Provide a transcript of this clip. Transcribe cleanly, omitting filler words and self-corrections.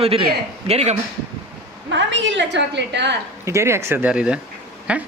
ಗೆರಿ ಕಮ್ಮ. ಮಾಮಿಗಿಲ್ಲ ಚಾಕ್ಲೇಟಾ? ಈ ಗೆರಿ ಹಾಕ್ಸೋದು ಯಾರು ಇದು? ಹಾಂ.